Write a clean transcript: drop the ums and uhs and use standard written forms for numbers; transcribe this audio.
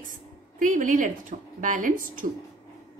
3 வெளியில் எடுத்துட்டோம், பேலன்ஸ் 2.